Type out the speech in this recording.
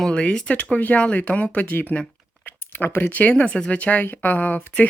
Листячко в'яле і тому подібне. А причина зазвичай в цих